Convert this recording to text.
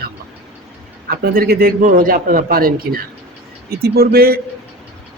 আপনাদেরকে দেখবো যে আপনারা পারেন কিনা। ইতিপূর্বে।